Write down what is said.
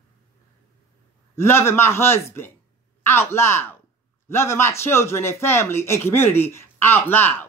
Loving my husband out loud. Loving my children and family and community out loud.